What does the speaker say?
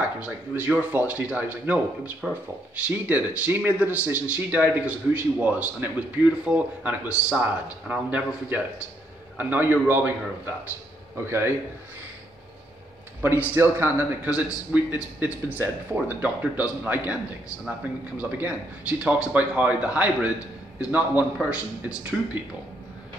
He was like, it was your fault she died. He was like, no, it was her fault. She did it. She made the decision. She died because of who she was. And it was beautiful and it was sad. And I'll never forget it. And now you're robbing her of that. Okay? But he still can't end it because it's been said before, the Doctor doesn't like endings. And that thing comes up again. She talks about how the hybrid is not one person, it's two people.